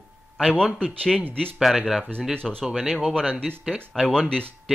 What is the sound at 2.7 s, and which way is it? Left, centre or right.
Speech, centre.